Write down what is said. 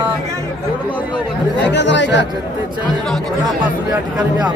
जनतेच्या मनापासून या ठिकाणी मी.